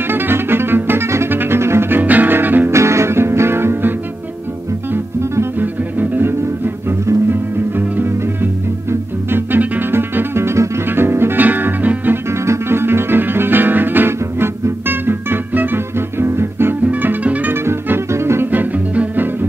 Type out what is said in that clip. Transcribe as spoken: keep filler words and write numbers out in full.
(no speech)